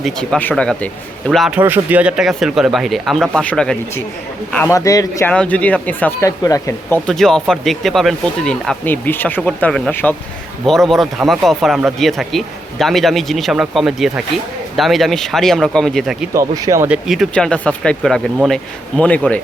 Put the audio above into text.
দিচ্ছি 500 টাকাতে। এগুলো 1800 2000 টাকা সেল করে বাইরে, আমরা 500 টাকা দিচ্ছি। আমাদের চ্যানেল যদি আপনি সাবস্ক্রাইব করে রাখেন, কত যে অফার দেখতে পাবেন প্রতিদিন, আপনি বিশ্বাসও করতে পারবেন না। সব বড় বড় ধামাকা অফার আমরা দিয়ে থাকি, দামি দামি জিনিস আমরা কমে দিয়ে থাকি, দামি দামি শাড়ি আমরা কমে দিয়ে থাকি। তো অবশ্যই আমাদের ইউটিউব চ্যানেলটা সাবস্ক্রাইব করে রাখবেন মনে মনে করে।